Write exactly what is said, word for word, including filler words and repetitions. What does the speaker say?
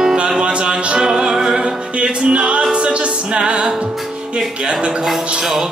But once on shore, it's not such a snap. You get the cold shoulder.